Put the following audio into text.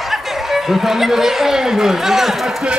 Dossard numéro 11, Egas Mathieu.